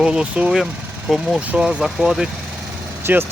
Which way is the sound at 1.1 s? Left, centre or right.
Centre.